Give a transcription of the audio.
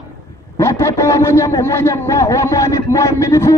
Watoto wa mwaminifu.